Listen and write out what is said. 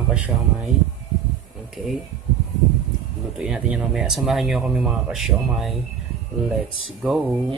Kasiomay. Okay. Lutuin natin yan mamaya. Samahan niyo kami mga kasiomay. Let's go!